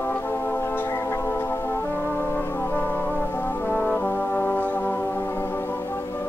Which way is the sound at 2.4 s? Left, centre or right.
Left.